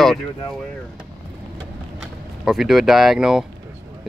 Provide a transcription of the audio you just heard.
You do it that way, or if you do it diagonal.